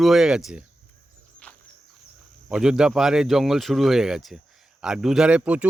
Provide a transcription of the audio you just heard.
হয়ে গেছে, অযোধ্যা পাহাড়ের জঙ্গল শুরু হয়ে গেছে। আর দুধারে প্রচুর।